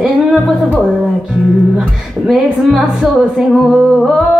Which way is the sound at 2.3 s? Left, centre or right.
Centre.